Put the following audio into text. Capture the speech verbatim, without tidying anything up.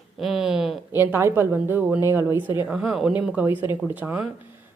என் தாய்ப்பால் வந்து ஒன்றே கால் வயசு வரையும், ஆஹா ஒன்றே முக்கால் வயசு வரையும் குடித்தான்.